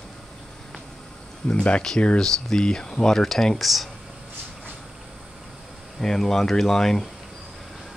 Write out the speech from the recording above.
And then back here is the water tanks and laundry line.